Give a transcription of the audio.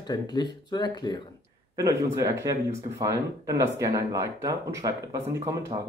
Verständlich zu erklären. Wenn euch unsere Erklärvideos gefallen, dann lasst gerne ein Like da und schreibt etwas in die Kommentare.